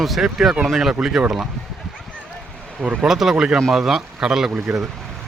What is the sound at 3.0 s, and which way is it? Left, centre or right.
Speech, centre.